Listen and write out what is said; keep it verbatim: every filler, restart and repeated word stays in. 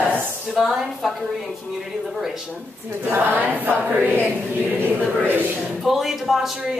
Divine fuckery and community liberation. Divine fuckery and community liberation. Holy debauchery.